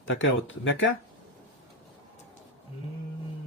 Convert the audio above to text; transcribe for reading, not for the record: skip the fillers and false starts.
Таке от м'яке.